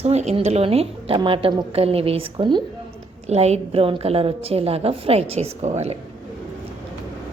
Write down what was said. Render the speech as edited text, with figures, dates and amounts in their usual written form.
So ఇందులోనే టమాటా ముక్కల్ని వేసుకొని light brown colour వచ్చేలాగా ఫ్రై చేసుకోవాలి.